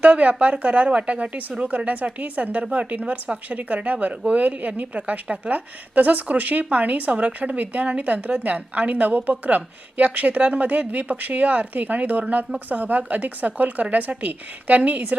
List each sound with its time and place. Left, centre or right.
0.0 s a woman's voice: right